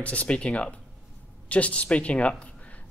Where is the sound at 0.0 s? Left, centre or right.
Left.